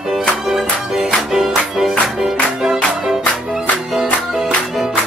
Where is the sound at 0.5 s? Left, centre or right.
Centre.